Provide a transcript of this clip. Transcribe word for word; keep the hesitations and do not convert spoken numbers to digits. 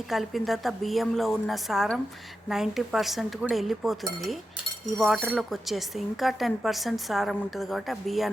కలిపిన తర్వాత బియ్యంలో ఉన్న సారం నైంటీ పర్సెంట్ కూడా వెళ్ళిపోతుంది. ఈ వాటర్లోకి వచ్చేస్తే ఇంకా టెన్ పర్సెంట్ సారం ఉంటుంది కాబట్టి ఆ బియ్యాన్ని.